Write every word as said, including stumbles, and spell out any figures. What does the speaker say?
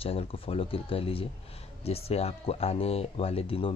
Channel को follow कर लीजिए, जिससे आपको आने वाले दिनों।